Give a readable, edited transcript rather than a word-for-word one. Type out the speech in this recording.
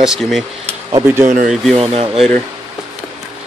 Rescue Me. I'll be doing a review on that later.